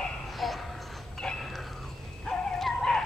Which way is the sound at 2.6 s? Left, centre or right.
Centre.